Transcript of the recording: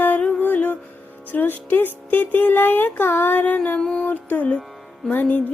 సర్వులు సృష్టి స్థితి లయ కారణమూర్తులు. మణి.